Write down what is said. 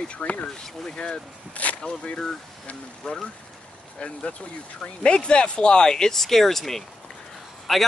Trainers only had elevator and rudder, and that's what you trained. Make that fly! It scares me. I got.